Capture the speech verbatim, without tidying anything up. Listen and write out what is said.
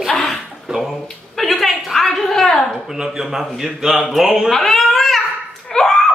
Come on. But you can't I just Open up your mouth and give God glory. Hallelujah.